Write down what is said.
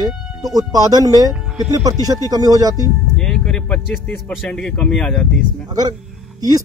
तो उत्पादन में कितने प्रतिशत की कमी हो जाती? ये करीब 25-30% की कमी आ जाती है इसमें। अगर 30